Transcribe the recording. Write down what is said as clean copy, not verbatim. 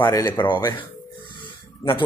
Fare le prove.